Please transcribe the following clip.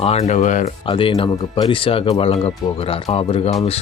ஆண்டவர் அதை நமக்கு பரிசாக வழங்கப் போகிறார். ஆபிரகாம்.